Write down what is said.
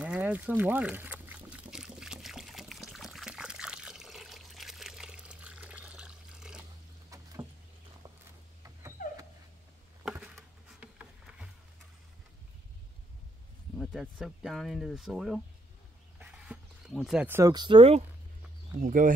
Add some water. Let that soak down into the soil. Once that soaks through, we'll go